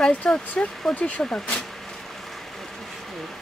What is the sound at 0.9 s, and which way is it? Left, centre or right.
Speech, left.